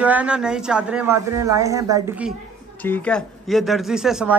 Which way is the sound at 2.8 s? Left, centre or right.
Centre.